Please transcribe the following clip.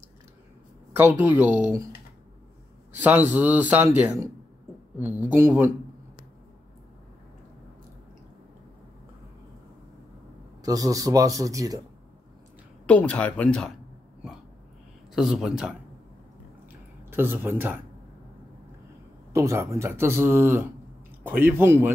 高度有33.5公分。这是18世纪的斗彩粉彩啊，这是粉彩，这是粉彩，斗彩粉彩，这是夔凤纹。